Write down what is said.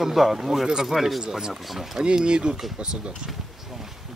Да, двое отказались, понятно. Они не идут как пострадавшие.